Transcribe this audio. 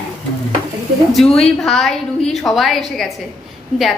জুই ভাই রুহি সবাই এসে গেছে, কিন্তু।